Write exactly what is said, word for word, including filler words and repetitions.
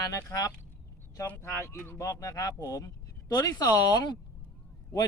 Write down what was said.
นะครับ ช่องทาง inbox นะครับผม ตัวที่สอง